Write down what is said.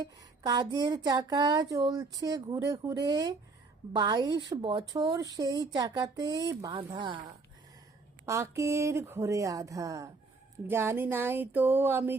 কাজের চাকা চলছে ঘুরে ঘুরে, 22 বছর সেই চাকাতেই বাঁধা, পাকের ঘোরে আধা। জানি নাই তো আমি।